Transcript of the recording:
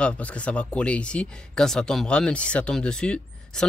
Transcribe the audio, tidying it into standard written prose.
Parce que ça va coller ici. Quand ça tombera, même si ça tombe dessus, ça.